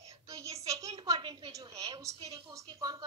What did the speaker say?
तो ये second quadrant में जो है उसके देखो उसके कौन कौन।